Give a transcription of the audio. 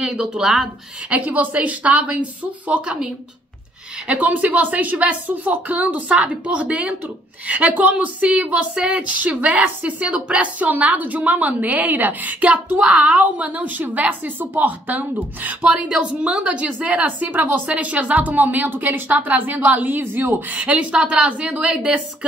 Aí do outro lado, é que você estava em sufocamento. É como se você estivesse sufocando, sabe, por dentro. É como se você estivesse sendo pressionado de uma maneira que a tua alma não estivesse suportando. Porém, Deus manda dizer assim para você neste exato momento que Ele está trazendo alívio. Ele está trazendo, ei, descanso.